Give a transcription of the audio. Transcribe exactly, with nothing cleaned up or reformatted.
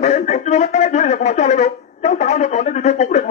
Tu veux pas donner des informations à l'eau. Quand ça rentre, on a donné beaucoup d'informations.